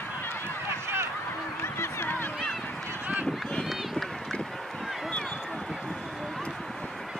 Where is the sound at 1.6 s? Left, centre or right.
Left.